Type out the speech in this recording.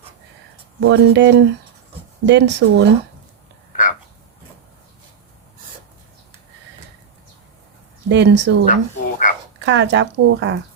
บนเด่น เด่นศูนย์ ครับ เด่นศูนย์ จับคู่ครับ ค่ะจับคู่ค่ะ